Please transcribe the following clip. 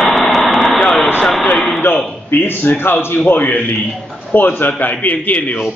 要有相对运动，彼此靠近或远离，或者改变电流。